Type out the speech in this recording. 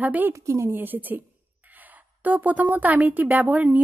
এটি কিনে নিয়ে এসেছি। তো প্রথমত আমি এটি ব্যবহারের নিয়ম।